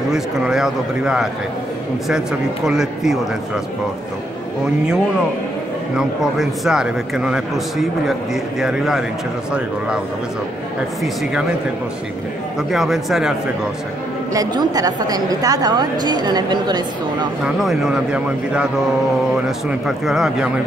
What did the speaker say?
Sostituiscono le auto private, un senso più collettivo del trasporto. Ognuno non può pensare, perché non è possibile, di arrivare in centro storico con l'auto, questo è fisicamente impossibile. Dobbiamo pensare a altre cose. La giunta era stata invitata oggi, non è venuto nessuno. No, noi non abbiamo invitato nessuno in particolare, abbiamo